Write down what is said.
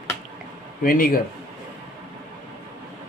Vinegar.